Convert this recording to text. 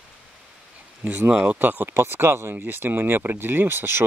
Не знаю, вот так вот подсказываем, если мы не определимся, что.